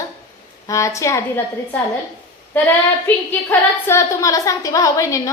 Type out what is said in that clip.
हा चहा दिला तरी चालेल. तर पिंकी खरंच तुम्हाला सांगते भाऊ बहिणींनो.